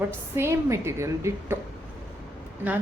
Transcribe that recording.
But same material ditto. ನಾನು.